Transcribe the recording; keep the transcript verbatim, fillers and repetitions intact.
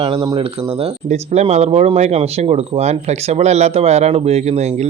ആണ് നമ്മൾ എടുക്കുന്നത്. ഡിസ്പ്ലേ മദർ ബോർഡുമായി കണക്ഷൻ കൊടുക്കുവാൻ ഫ്ലെക്സിബിൾ അല്ലാത്ത വയറാണ് ഉപയോഗിക്കുന്നതെങ്കിൽ.